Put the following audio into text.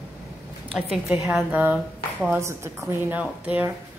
I think they had the closet to clean out there.